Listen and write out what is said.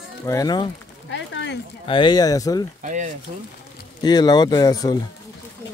Bueno. A ella de azul. A ella de azul. Y la otra de azul.